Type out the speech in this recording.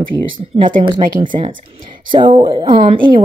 Confused. Nothing was making sense. So anyway.